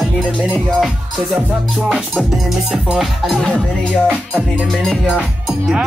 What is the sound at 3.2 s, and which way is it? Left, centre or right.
Speech, centre.